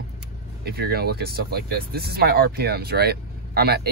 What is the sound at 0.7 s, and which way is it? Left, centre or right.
Speech, right.